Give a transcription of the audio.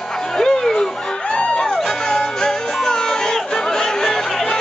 Woo!